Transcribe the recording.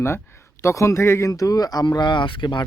না, তখন থেকে কিন্তু আমরা আজকে।